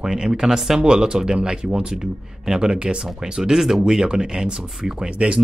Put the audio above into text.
Coin, and we can assemble a lot of them like you want to do, and you're going to get some coins. So this is the way you're going to earn some free coins. There's